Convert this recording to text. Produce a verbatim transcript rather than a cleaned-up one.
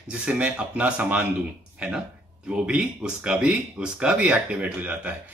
जिसे मैं अपना सामान दूं, है ना, वो भी, उसका भी उसका भी एक्टिवेट हो जाता है।